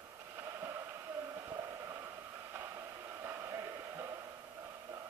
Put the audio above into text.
Turn this way. There you go.